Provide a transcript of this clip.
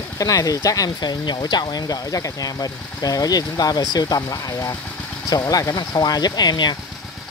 Cái này thì chắc em phải nhổ chậu em gửi cho cả nhà mình. Về có gì chúng ta về sưu tầm lại, sổ lại cái mặt hoa giúp em nha.